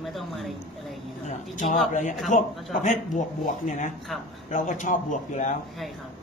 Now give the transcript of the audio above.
ไม่ต้องมาอะไรอะไรอย่างเงี้ยครับจริงๆ ชอบอะไรเงี้ย ครับ พวก ก็ชอบ ประเภทบวกบวกเนี่ยนะ ครับ เราก็ชอบบวกอยู่แล้ว ใช่ครับ